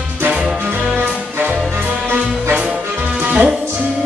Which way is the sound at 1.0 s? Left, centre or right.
Right.